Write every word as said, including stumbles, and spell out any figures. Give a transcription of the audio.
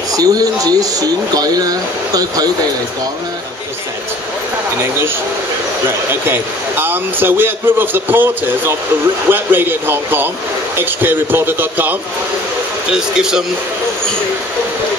小圈子選舉咧，對佢哋嚟講咧。 In English? Right, okay. Um, so we are a group of supporters of web radio in Hong Kong, H K reporter dot com. Just give some.